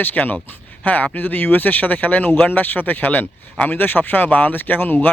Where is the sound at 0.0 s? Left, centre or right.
Left.